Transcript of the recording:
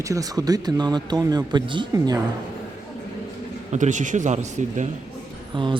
Хотіла сходити на анатомію падіння. А, до речі, що зараз йде?